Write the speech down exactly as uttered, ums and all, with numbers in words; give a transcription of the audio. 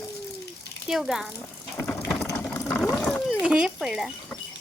કેવું ગાવાનું? એ પડ્યા.